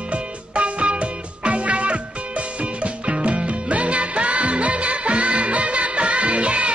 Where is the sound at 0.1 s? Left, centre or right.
Right.